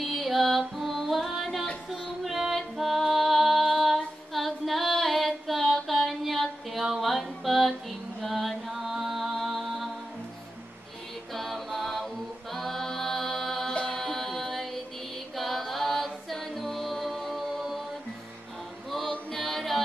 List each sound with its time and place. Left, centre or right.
0.0 s music: centre
11.3 s a capella: centre
12.5 s music: centre
18.9 s chant: centre